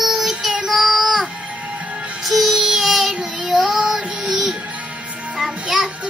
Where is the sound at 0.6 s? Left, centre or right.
Centre.